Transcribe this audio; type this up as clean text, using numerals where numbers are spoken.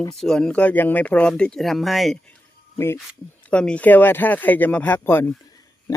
สวนก็ยังไม่พร้อมที่จะทำให้ ก็มีแค่ว่าถ้าใครจะมาพักผ่อน